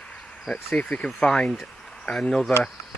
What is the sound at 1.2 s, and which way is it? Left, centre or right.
Speech, centre.